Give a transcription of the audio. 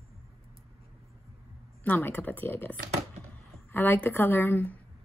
Not my cup of tea, I guess. I like the color.